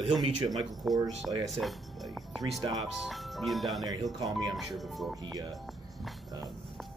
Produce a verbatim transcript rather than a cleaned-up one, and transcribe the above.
He'll meet you at Michael Kors. Like I said, like three stops. Meet him down there. He'll call me, I'm sure, before he uh, um,